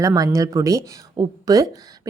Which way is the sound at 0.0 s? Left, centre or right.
Right.